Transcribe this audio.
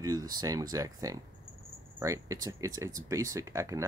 Do the same exact thing, right? It's basic economics.